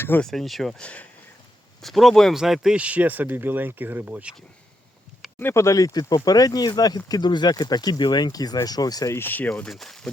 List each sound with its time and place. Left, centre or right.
0.2 s speech: centre
0.8 s speech: left
1.8 s speech: centre
2.3 s speech: centre
2.7 s speech: right
5.5 s speech: left
9.0 s speech: left
9.6 s speech: centre